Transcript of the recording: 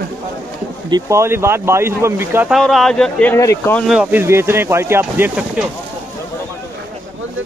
दीपावली बाद 22 रुपये में बिका था और आज 1051 में वापस बेच रहे हैं। क्वालिटी आप देख सकते हो।